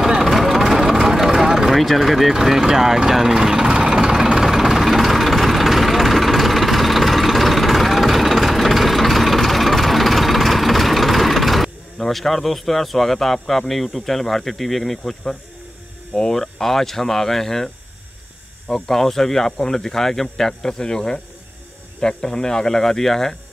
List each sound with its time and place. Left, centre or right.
0.2 s vehicle: centre
2.3 s speech: centre
2.6 s vehicle: centre
16.2 s speech: centre
18.7 s speech: centre